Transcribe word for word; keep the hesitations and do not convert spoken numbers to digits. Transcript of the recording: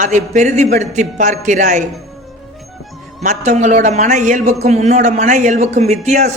அதை பெரிதிப்படுத்தி பார்க்கிறாய். மற்றவங்களோட மன இயல்புக்கும் உன்னோட மன இயல்புக்கும் வித்தியாசம்.